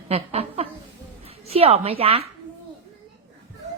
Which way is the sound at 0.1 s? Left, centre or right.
Right.